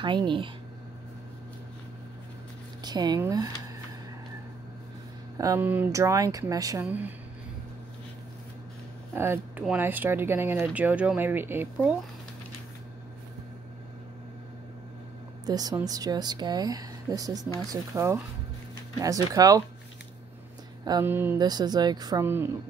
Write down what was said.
Tiny. King. Drawing commission. When I started getting into JoJo, maybe April. This one's Josuke. This is Nezuko. Nezuko! This is like from